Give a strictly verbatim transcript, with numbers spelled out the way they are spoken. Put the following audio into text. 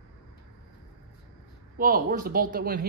Whoa, where's the bolt that went here?